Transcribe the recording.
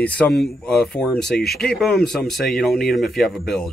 Some forums say you should keep them. Some say you don't need them if you have a build.